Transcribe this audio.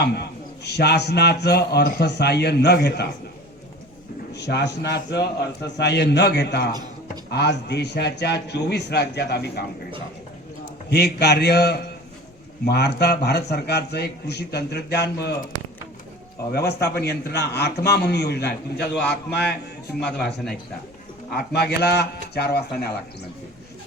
शासनाचं अर्थसहाय्य न घेता, शासनाचं अर्थसहाय्य न घेता आज देशाच्या 24 राज्यात आम्ही काम करीत आहोत. हे कार्य भारत सरकारचं एक कृषी तंत्रज्ञान व व्यवस्थापन यंत्रणा आत्मा म्हणून योजना आहे. तुमच्या जो आत्मा आहे, तुम्ही माझं भाषण ऐकता. आत्मा गेला, 4 वाजता न्यावं लागते म्हणते.